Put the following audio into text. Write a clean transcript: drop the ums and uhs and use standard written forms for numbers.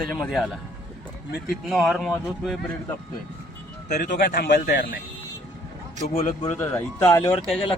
त्याच्यामध्ये आला. मी तिथनं हॉर्न वाजवतोय, ब्रेक दाबतोय, तरी तो काय थांबायला तयार नाही. तो बोलत बोलत आला. इथं आल्यावर त्याच्या.